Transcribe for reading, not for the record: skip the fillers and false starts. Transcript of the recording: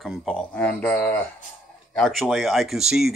Paul. And actually, I can see you.